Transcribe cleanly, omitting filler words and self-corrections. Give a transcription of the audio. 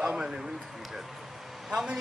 How many weeks you get? How many?